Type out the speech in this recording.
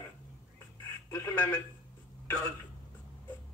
This amendment does